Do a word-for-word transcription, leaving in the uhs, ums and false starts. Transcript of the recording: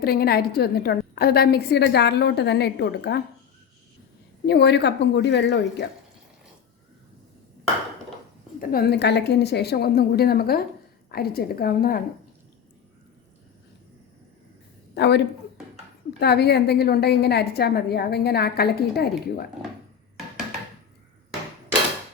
ഇങ്ങനെ അരിച്ചു വന്നിട്ടുണ്ട്. അത് ആ മിക്സിയുടെ ജാറിലോട്ട് തന്നെ ഇട്ട് കൊടുക്കാം. ഇനി ഒരു കപ്പും കൂടി വെള്ളം ഒഴിക്കാം. ഇതൊന്ന് കലക്കിയതിന് ശേഷം ഒന്നും കൂടി നമുക്ക് അരിച്ചെടുക്കാവുന്നതാണ്. ആ ഒരു തവി എന്തെങ്കിലും ഉണ്ടെങ്കിൽ ഇങ്ങനെ അരിച്ചാൽ മതിയാകും. ഇങ്ങനെ കലക്കിയിട്ട് അരിക്കുക.